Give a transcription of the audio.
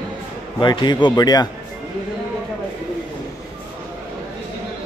भाई ठीक हो? बढ़िया।